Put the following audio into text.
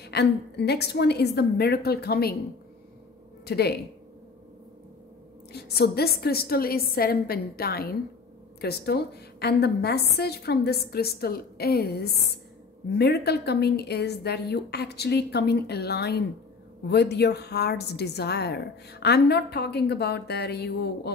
And next one is the miracle coming today. So this crystal is serpentine crystal, and the message from this crystal is miracle coming is that you actually coming aligned with your heart's desire. I'm not talking about that you